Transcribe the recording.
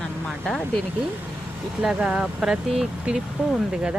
అనమాట. దీనికి ఇట్లాగా ప్రతి క్లిప్పు ఉంది కదా.